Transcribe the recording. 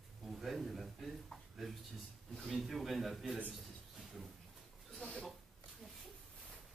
Où règne la paix, la justice. Une communauté où règne la paix et la justice, tout simplement. Tout simplement. Merci.